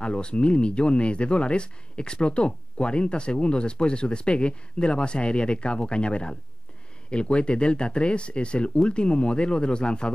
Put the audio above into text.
A los 1.000 millones de dólares, explotó 40 segundos después de su despegue de la base aérea de Cabo Cañaveral. El cohete Delta 3 es el último modelo de los lanzadores.